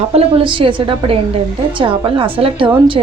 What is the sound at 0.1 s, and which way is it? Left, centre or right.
A woman's voice, right.